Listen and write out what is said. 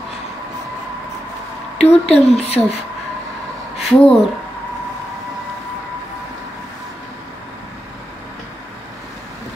2 times of 4.